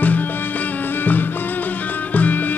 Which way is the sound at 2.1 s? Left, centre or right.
Left.